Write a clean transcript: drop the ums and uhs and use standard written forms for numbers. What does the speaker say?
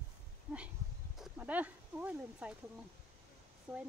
มาเด้อ โอ้ย ลืมใส่ถุงมือ สวย